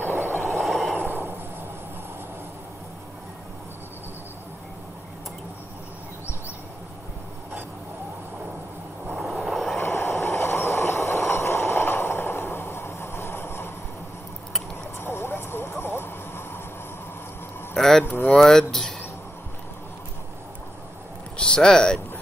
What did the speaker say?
Edward said.